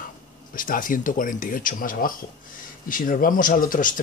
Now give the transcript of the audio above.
Está a 148 más abajo. Y si nos vamos al otro extremo,